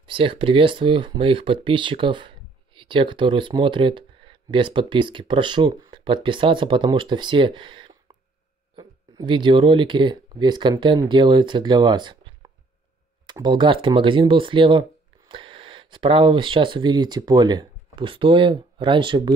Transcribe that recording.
Всех приветствую, моих подписчиков и те, которые смотрят без подписки. Прошу подписаться, потому что все видеоролики, весь контент делается для вас. Болгарский магазин был слева. Справа вы сейчас увидите поле. Пустое. Раньше